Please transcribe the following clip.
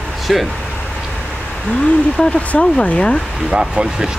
Schön. Nein, die war doch sauber, ja? Die war voll.